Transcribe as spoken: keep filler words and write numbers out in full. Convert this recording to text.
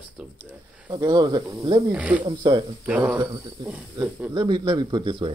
Of the Okay, hold on a second. Let me put, I'm sorry. Let me let me put this way.